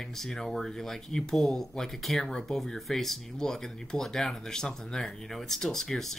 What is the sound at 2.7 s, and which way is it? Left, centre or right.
Speech, centre.